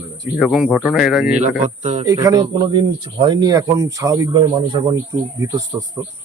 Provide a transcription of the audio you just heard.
এরকম ঘটনা এর আগে এলাকায়? নিরাপত্তা এখানে কোনোদিন হয়নি। এখন স্বাভাবিকভাবে মানুষ এখন একটু ভীতস্ত্রস্ত।